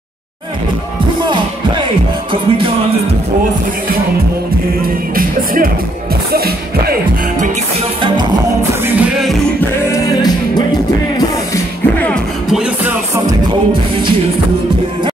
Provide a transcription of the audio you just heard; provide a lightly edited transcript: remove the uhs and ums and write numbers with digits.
Come on, hey, 'cause we done this before, so you come on in. Let's go. Hey, make yourself at my home, tell me where you been. Where you been? Hey, pour yourself something cold, baby, cheers to this.